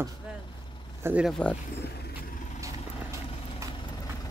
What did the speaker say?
Vâng. A Di Đà Phật.